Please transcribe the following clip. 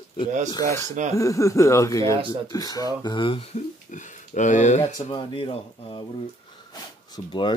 Just fast enough. Okay, fast, not too slow. Oh, yeah. We got some needle. What do we? Some blood.